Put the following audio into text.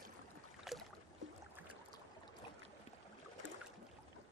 (no speech)